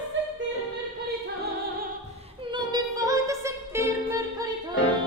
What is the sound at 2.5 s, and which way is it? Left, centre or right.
Music, centre.